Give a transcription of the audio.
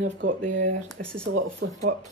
I've got there, this is a little flip up.